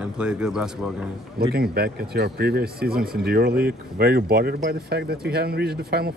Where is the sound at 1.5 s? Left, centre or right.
Right.